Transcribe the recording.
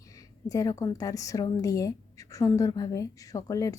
যেরকম তার শ্রম দিয়ে সুন্দরভাবে সকলের।